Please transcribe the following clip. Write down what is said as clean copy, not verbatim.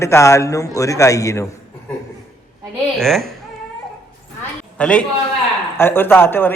കാലിനും ഒരു കയ്യിനും. അല്ലേ, ഒരു താറ്റ പറ.